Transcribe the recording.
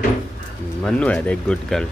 मन्नू है देख good girl.